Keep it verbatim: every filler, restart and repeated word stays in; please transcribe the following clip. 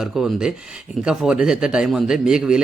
వరకు ఉంది. ఇంకా ఫోర్ డేస్ అయితే టైం ఉంది. మీకు వీలు.